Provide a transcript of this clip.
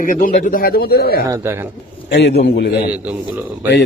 দমটা একটু দেখা দেবো। হ্যাঁ দেখেন, এই যে দমগুলো, এই যে দমগুলো। এই।